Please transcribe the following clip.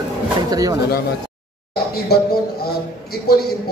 Century yun. Salamat. Akibat nun, equally important.